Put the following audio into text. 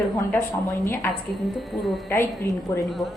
ঘন্টা সময় নিয়ে আজকে কিন্তু পুরোটাই ক্লিন করে নিব।